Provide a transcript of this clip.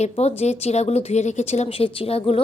এরপর যে চিড়াগুলো ধুয়ে রেখেছিলাম সেই চিড়াগুলো